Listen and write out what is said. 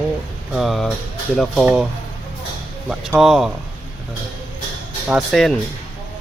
เจลโฟ บะช่อ ปลาเส้น